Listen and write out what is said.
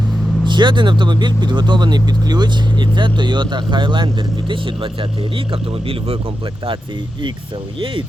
Ще один автомобіль підготований під ключ, і це Toyota Highlander 2020 рік. Автомобіль в комплектації XLE, і